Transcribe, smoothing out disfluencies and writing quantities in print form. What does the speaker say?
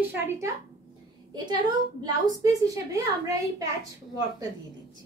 শাড়িটা, এটারও blouse piece হিসেবে আমরা এই প্যাচ ওয়ার্কটা দিয়ে দিচ্ছি।